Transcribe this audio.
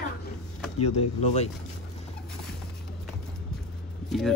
यो देख लो भाई, ये।